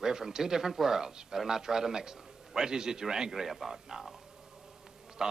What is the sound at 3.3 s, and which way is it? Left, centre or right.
Speech, centre.